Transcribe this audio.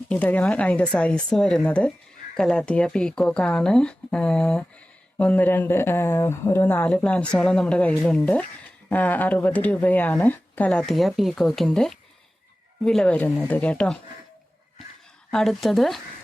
ഇതൊക്കെയാണ് അതിന്റെ സൈസ് വരുന്നത്. കലാത്തിയ പീക്കോക്കാണ്. 1 2 ഒരു 4 പ്ലാന്റ്സോളം നമ്മുടെ കയ്യിലുണ്ട്. 60 രൂപയാണ് കലാത്തിയ പീക്കോക്കിന്റെ വില വരുന്നത് കേട്ടോ. അടുത്തത്.